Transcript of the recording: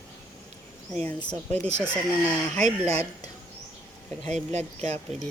Ayan, so pwede siya sa mga high blood. Pag high blood ka, pwede.